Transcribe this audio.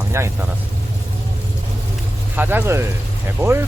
방향에 따라서 타작을 해볼.